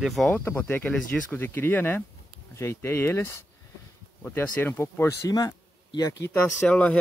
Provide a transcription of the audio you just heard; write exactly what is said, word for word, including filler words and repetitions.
De volta, botei aqueles discos de cria, né? Ajeitei eles. Botei a cera um pouco por cima. E aqui tá a célula.